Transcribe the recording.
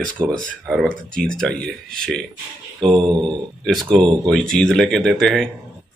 इसको बस हर वक्त चीज़ चाहिए शे, तो इसको कोई चीज़ लेके देते हैं।